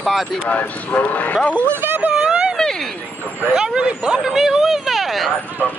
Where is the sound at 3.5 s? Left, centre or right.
Centre.